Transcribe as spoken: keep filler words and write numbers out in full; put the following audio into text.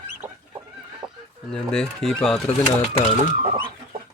ഞാൻ ദേ ഈ പാത്രത്തിനകത്താണ്.